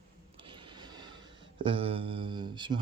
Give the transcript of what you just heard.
Şimdi.